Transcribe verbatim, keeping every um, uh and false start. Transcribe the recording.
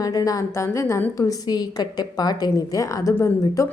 ಮಾಡೋಣ ಅಂತ ಅಂದರೆ, ನನ್ನ ತುಳಸಿ ಕಟ್ಟೆ ಪಾಟ್ ಏನಿದೆ ಅದು ಬಂದುಬಿಟ್ಟು.